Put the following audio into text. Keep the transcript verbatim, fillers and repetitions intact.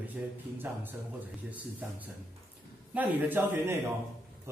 一些听障生或者一些视障生。那你的教学内容。